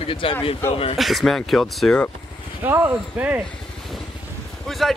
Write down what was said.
A good time being filmer. This man killed syrup. No, it's big. Whose idea?